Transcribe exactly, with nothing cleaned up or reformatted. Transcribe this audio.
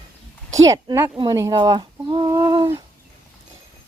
เครียดนักมื้อนี้เราอะอ้อ